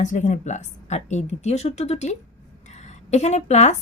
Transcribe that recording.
এখানে প্লাস। আর এই দ্বিতীয় সূত্র দুটি এখানে প্লাস।